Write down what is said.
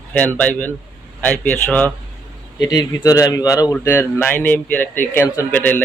Fan পাইবেন IPS সহ। এটির ভিতরে আমি 12 ভোল্টের 9 এম্পিয়ার একটি ক্যানসন ব্যাটারি।